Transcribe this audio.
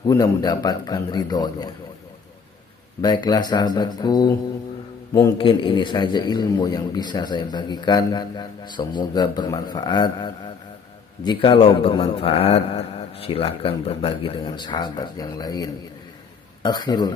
guna mendapatkan ridhonya. Baiklah sahabatku, mungkin ini saja ilmu yang bisa saya bagikan. Semoga bermanfaat. Jikalau bermanfaat, silahkan berbagi dengan sahabat yang lain. Akhirul.